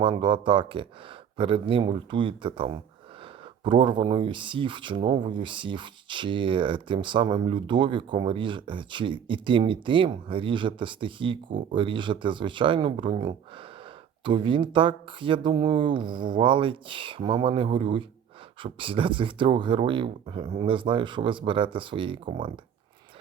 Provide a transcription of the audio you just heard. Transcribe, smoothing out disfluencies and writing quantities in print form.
Команду атаки, перед ним ультуєте там прорваною Сіф чи новою Сіф, чи тим самим Людовіком, чи і тим, і тим ріжете стихійку, ріжете звичайну броню, то він так, я думаю, валить, мама не горюй, що після цих трьох героїв не знаю, що ви зберете своєї команди.